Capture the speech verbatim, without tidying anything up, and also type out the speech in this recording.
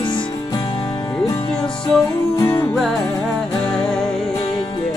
It feels so right, yeah.